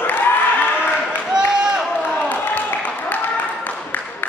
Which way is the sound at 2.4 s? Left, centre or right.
Left.